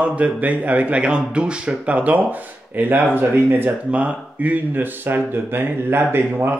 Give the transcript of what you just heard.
Avec la grande douche, pardon. Et là, vous avez immédiatement une salle de bain, la baignoire.